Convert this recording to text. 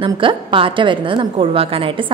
നമുക്ക് പാറ്റ വരുന്നത് നമുക്ക് ഒഴിവാക്കാനായിട്ട്.